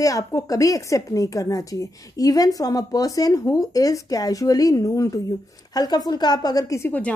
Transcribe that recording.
आपको कभी एक्सेप्ट नहीं करना चाहिए, even from a person who is casually known to you. हल्का फुल्का आप अगर किसी को